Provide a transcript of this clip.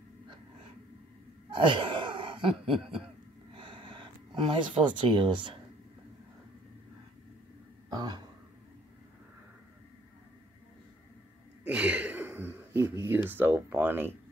What am I supposed to use? Oh. You're so funny.